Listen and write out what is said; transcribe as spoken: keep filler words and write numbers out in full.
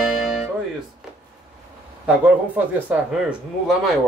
Só isso. Agora vamos fazer esse arranjo no Lá maior.